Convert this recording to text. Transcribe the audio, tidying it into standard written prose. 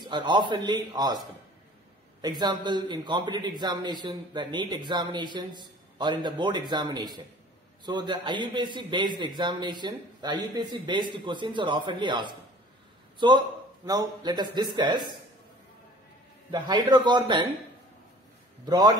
Are oftenly asked. Example, in competitive examination, the NEET examinations or in the board examination. So the IUPAC based examination, the IUPAC based questions are oftenly asked. So now let us discuss the hydrocarbon broadly.